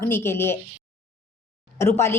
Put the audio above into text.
केली आहे. रुपाली.